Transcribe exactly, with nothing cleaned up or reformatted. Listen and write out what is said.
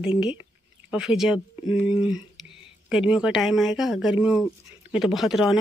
देंगे। और फिर जब गर्मियों का टाइम आएगा, गर्मियों में तो बहुत रौनक।